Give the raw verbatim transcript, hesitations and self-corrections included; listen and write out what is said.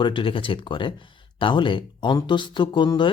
একটি রেখা ছেদ করে, তাহলে অন্তঃস্থ কোণদ্বয়ের।